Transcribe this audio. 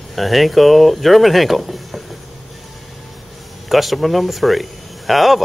A Heinkel, German Heinkel. Customer number 3. However,